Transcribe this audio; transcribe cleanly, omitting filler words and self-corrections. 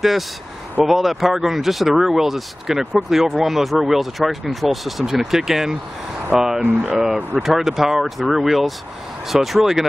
This, with all that power going just to the rear wheels, it's going to quickly overwhelm those rear wheels. The traction control system's going to kick in and retard the power to the rear wheels. So it's really going